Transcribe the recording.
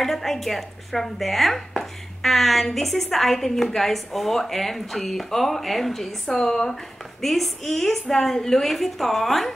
That I get from them. And this is the item, you guys. OMG, OMG. So this is the Louis Vuitton.